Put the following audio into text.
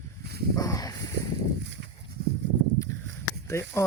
Oh. They are.